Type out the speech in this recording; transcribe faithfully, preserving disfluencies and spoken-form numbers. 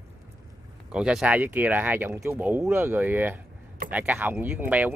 Còn xa xa dưới kia là hai chồng chú Bủ đó, rồi đại ca Hồng với con Beo.